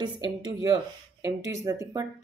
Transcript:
Is M2 here? M2 is nothing but